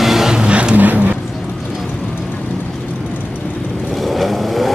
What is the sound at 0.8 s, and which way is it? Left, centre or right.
Vehicle, right.